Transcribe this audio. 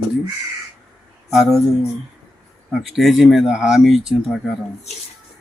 ఆ రోజు నాకు స్టేజీ మీద హామీ ఇచ్చిన ప్రకారం.